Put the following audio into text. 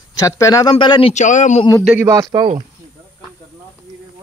छत पे ना तुम पहले नीचे आओ, मुद्दे की बात पाओ।